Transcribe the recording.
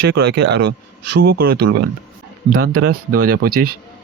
সেই ক্রয়কে আরও শুভ করে তুলবেন। ধনতেরাস 2025।